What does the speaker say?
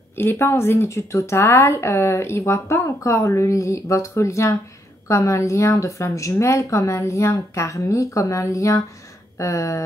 Il n'est pas en zénitude totale, il ne voit pas encore votre lien comme un lien de flamme jumelle, comme un lien karmique, comme un lien.